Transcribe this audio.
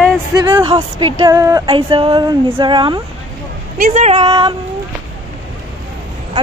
Civil Hospital, Aizawl, Mizoram. Mizoram.